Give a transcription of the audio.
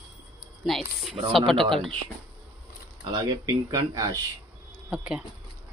Nice. Brown and sapota colour. Orange, అలాగే pink and ash. Okay.